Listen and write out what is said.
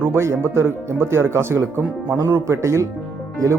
ரூபாய் 86 காசுகளுக்கும், மணலூர்பேட்டையில் 70.